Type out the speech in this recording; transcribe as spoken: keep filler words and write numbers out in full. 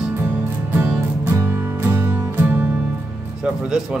Except for this one.